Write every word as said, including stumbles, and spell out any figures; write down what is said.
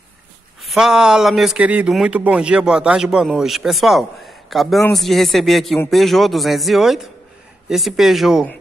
Fala, meus queridos, muito bom dia, boa tarde, boa noite. Pessoal, acabamos de receber aqui um Peugeot duzentos e oito. Esse Peugeot